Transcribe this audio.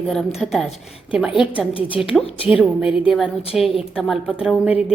ગરમ થતાં જ તેમાં 1 ચમચી જેટલું જીરું ઉમેરી દેવાનું છે. એક તમાલપત્ર ઉમેરી.